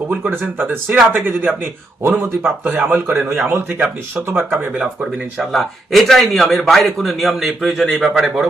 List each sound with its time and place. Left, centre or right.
0.2 s a man's voice: right
3.2 s speech: right
5.4 s a man's voice: centre